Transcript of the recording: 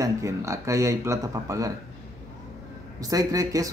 Que acá ya hay plata para pagar. ¿Usted cree que eso